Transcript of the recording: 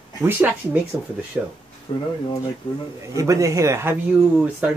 We should actually make some for the show. Bruno, you want to make Bruno? But hey, have you started?